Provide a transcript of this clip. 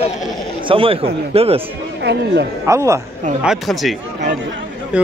السلام عليكم، لاباس؟ الله الله، عاد دخلتي.